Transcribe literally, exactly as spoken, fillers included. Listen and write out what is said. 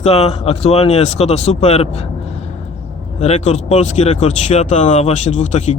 Aktualnie Skoda Superb. Rekord polski, rekord świata na właśnie dwóch takich.